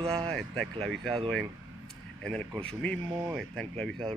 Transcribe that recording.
Está esclavizado en el consumismo, está esclavizado.